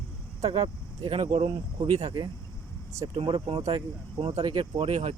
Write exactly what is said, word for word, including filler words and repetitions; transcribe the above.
নাগাদ এখানে গরম খুবই থাকে। সেপ্টেম্বরের পনেরো তারিখ পনেরো তারিখের পরে হয়তো।